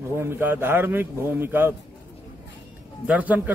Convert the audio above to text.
भूमिका, धार्मिक भूमिका, दर्शन।